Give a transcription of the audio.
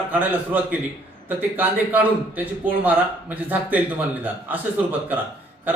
काढायला सुरुवात केली तर ते कांदे काढून त्याची पोळ मारा, म्हणजे झाकता येईल तुम्हाला निदान. अशा स्वरूपात करा. कारण